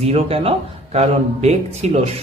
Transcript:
0 কেন? কারণ বেগ ছিল।